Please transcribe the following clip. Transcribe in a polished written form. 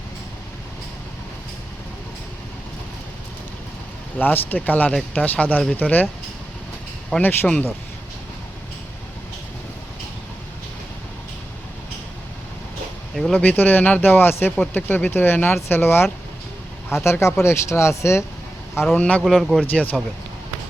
Last colour একটা সাদার ভিতরে, অনেক সুন্দর। এগুলো ভিতরে এনার দেওয়া আছে, প্রত্যেকটার ভিতরে এনার, সালোয়ার, হাতার কাপড় এক্সট্রা আছে, আর ওড়নাগুলোর গর্জিয়াস হবে।